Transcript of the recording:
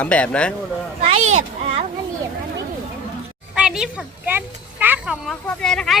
แบบนะ ฟ้าเหยียบอ่ะมันเหยียบมันไม่เหยียบตอนนี้ผมก็ได้ของมาครบเลยนะคะ